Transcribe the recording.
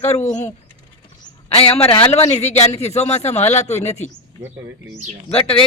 કરવું હું? અહીં અમારે હાલવાની જગ્યા નથી, ચોમાસામાં હલાતુંય નથી. ગટર.